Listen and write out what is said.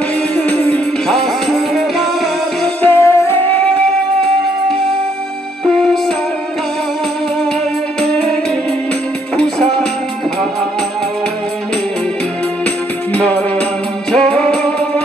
일들이 가슴에 남았는데 부산 갈매기, 부산 갈매기, 너는 저.